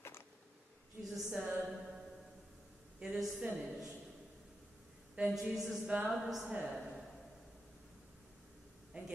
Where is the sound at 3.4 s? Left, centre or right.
Right.